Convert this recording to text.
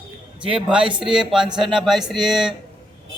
જે ભાઈશ્રીએ, પાનસરના ભાઈશ્રીએ.